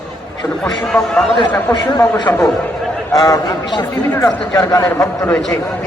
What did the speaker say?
শুধু পশ্চিমবঙ্গ, বাংলাদেশ না, পশ্চিমবঙ্গ সহ বিশ্বের বিভিন্ন রাষ্ট্রের যার গানের ভক্ত রয়েছে।